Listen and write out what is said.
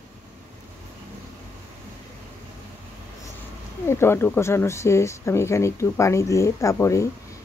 Tomato কষানো শেষ। আমি এখানে একটু পানি দিয়ে তারপরে